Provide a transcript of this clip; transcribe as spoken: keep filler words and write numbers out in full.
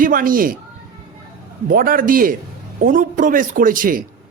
বানিয়ে বর্ডার দিয়ে অনুপ্রবেশ করেছে।